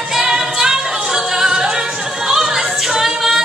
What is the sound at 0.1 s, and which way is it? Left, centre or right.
Music, centre.